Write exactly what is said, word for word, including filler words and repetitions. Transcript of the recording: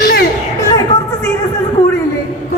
ഇല്ലേ? ഇല്ലേ? കുറച്ച് സീരിയസ്നെസ് കൂടിയില്ലേ?